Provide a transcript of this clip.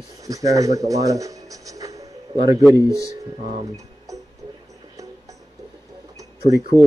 This guy has like a lot of goodies. Pretty cool.